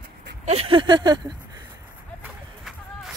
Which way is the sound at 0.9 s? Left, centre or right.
Right.